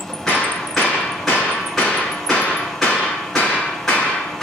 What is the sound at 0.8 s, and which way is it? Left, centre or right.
Hammer, left.